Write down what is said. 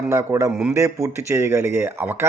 కూడా ముందే పూర్తి చేయగలిగే అవకాశం.